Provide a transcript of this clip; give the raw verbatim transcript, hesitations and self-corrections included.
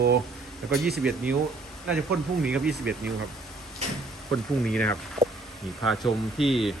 แล้วก็ ยี่สิบเอ็ด นิ้ว น่าจะพ่นพรุ่งนี้ครับ ยี่สิบเอ็ด นิ้วครับ พ่นพรุ่งนี้นะครับ นี่พาชมที่